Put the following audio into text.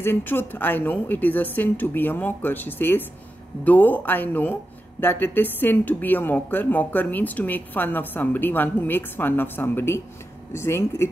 In truth, I know it is a sin to be a mocker. She says, though I know that it is sin to be a mocker. Mocker means to make fun of somebody, one who makes fun of somebody. Saying it